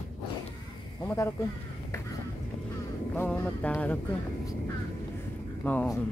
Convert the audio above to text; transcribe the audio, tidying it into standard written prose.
桃太郎くん。桃太郎くん。